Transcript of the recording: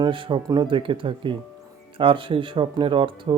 স্বপ্ন দেখে থাকি, আর সেই স্বপ্নের অর্থ।